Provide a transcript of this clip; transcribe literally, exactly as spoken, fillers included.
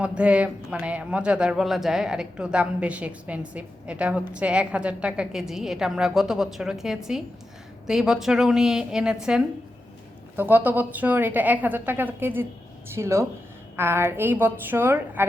মধ্যে মানে মজাদার বলা যায়, আর একটু দাম বেশি, এক্সপেন্সিভ। এটা হচ্ছে এক হাজার টাকা কেজি। এটা আমরা গত বছরও খেয়েছি, তো এই বছরও উনি এনেছেন। তো গত বছর এটা এক হাজার টাকা কেজি ছিল, আর এই বছর আর।